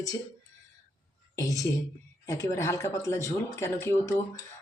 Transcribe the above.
এই যে একেবারে হালকা পাতলা ঝোল, কেন কি ও তো।